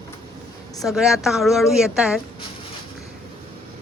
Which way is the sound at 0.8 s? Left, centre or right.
Centre.